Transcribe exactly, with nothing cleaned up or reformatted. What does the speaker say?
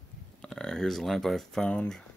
Alright, here's the lamp I found.